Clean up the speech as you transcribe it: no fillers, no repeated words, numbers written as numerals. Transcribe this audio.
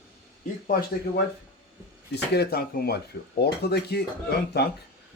İlk baştaki valf iskele tankın valfi. Ortadaki ön tank.